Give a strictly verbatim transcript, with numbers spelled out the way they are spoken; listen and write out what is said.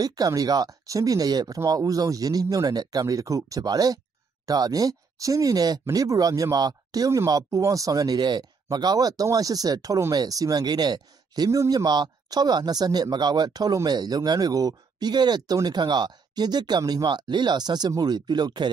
ကုမ္ပဏီက ချင်းပြည်နယ်ရဲ့ပထမဦးဆုံးရင်းနှီးမြှုပ်နှံတဲ့ကုမ္ပဏီတစ်ခုဖြစ်ပါတယ်။ဒါအပြင် ချင်းပြည်နယ်မဏိပူရမြစ်မှာ တရုတ်မြန်မာပူးပေါင်းဆောင်ရွက်နေတဲ့ မဂါဝက်သုံးရာ့ရှစ်ဆယ်ထုတ်လုပ်မဲ့စီမံကိန်းနဲ့ လေးမျိုးမြစ်မှာခြောက်ရာနှစ်ဆယ့်နှစ်မဂါဝက်ထုတ်လုပ်မဲ့လုပ်ငန်းတွေကို ပြီးခဲ့တဲ့သုံးနှစ်ခန့်က ပြင်သစ်ကုမ္ပဏီမှလေ့လာဆန်းစစ်မှုတွေပြုလုပ်ခဲ့